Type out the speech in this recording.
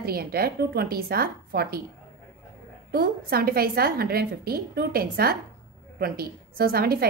300, 2 20s are 40, 2 75s are 150, 2 tens are 20. So 75.